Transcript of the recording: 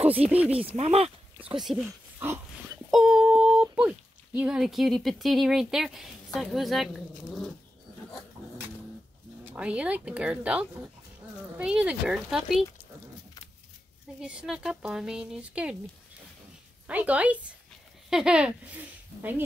Go see babies, Mama. Let's go see babies. Oh boy. You got a cutie patootie right there. He's like, who's that? Are you like the guard dog? Are you the guard puppy? Like you snuck up on me and you scared me. Hi guys. I'm